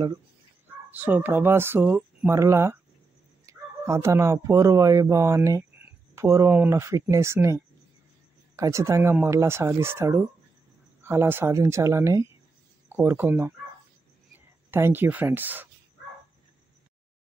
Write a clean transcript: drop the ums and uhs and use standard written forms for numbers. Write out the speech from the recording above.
So Prabhas మరలా అతని పూర్వ వైభవాన్ని, పూర్వం ఉన్న ఫిట్నెస్ని ఖచ్చితంగా మరలా సాధిస్తాడు. అలా సాధించాలని కోరుకుందాం. Thank you friends.